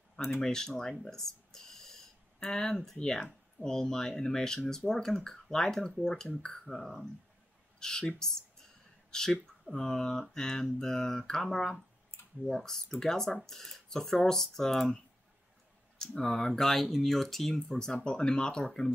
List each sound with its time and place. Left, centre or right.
0.4 s speech: centre
1.0 s a sound: centre
3.6 s a woman's voice: centre
9.1 s speech: centre
16.2 s speech: centre
17.6 s speech: centre